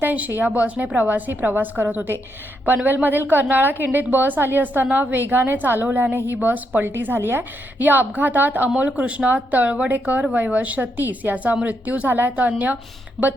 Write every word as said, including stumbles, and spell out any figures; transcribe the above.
सत्याऐंशी या बसने प्रवासी प्रवास करत होते. पनवेलमधील कर्नाळा खिंडीत बस आली असताना वेगाने चालवल्याने ही बस पलटी झाली आहे. या अपघातात अमोल कृष्णा तळवडेकर, वय वर्ष तीस, याचा मृत्यू झालाय, तर अन्य.